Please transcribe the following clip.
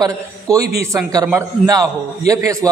पर कोई भी संक्रमण ना हो। ये फेस।